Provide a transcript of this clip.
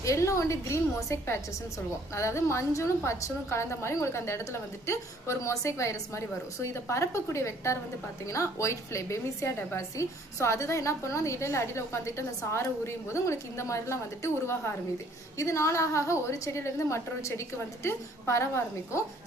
Yellow வந்து green mosaic பேச்சஸ்ன்னு சொல்லுவோம். அதாவது மஞ்சளும் பச்சலும் கலந்த மாதிரி உங்களுக்கு அந்த இடத்துல வந்துட்டு ஒரு மொசைக் வைரஸ் மாதிரி வரும். ஸோ இதை பரப்பக்கூடிய வெக்டார் வந்து பார்த்தீங்கன்னா ஒயிட் ஃப்ளை, பெமிசியா டெபாசி. ஸோ அதுதான் என்ன பண்ணும், அந்த இலையில அடியில் உட்காந்துட்டு அந்த சாறை உரியும் போது உங்களுக்கு இந்த மாதிரிலாம் வந்துட்டு உருவாக ஆரம்பிக்குது. இது நாளாக ஆக ஒரு செடியிலேருந்து மற்றொரு செடிக்கு வந்துட்டு பரவ ஆரம்பிக்கும்.